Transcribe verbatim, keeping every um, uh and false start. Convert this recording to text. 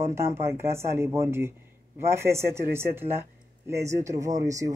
Content par grâce à le bon Dieu. Va faire cette recette-là, les autres vont recevoir.